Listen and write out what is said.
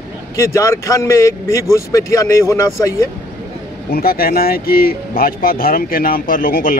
कि झारखंड में एक भी घुसपैठिया नहीं होना चाहिए। उनका कहना है कि भाजपा धर्म के नाम पर लोगों को।